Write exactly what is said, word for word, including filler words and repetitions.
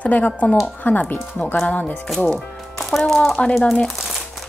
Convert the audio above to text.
それがこの花火の柄なんですけど、これはあれだね。